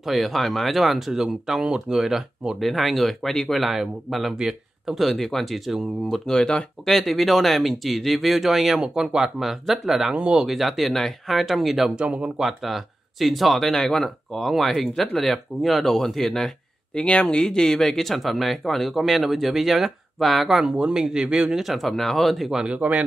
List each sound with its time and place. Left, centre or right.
0.0 s speech: centre
2.6 s speech: centre
3.5 s speech: centre
4.9 s speech: centre
8.8 s speech: centre
11.9 s speech: right
12.4 s speech: centre
16.9 s speech: centre
20.7 s a man's voice: centre
21.5 s speech: centre
22.7 s speech: right